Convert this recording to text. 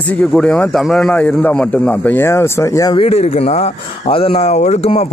நேசிக்கக்கூடியவன் தமிழனாக இருந்தால் மட்டும்தான். இப்போ என் வீடு இருக்குன்னா அதை நான் ஒழுக்கமாக.